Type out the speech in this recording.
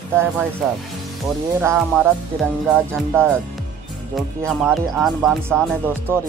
है भाई साहब। और ये रहा हमारा तिरंगा झंडा, जो कि हमारी आन बान शान है दोस्तों। और।